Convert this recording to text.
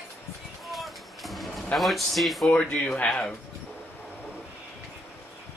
How much C4 do you have?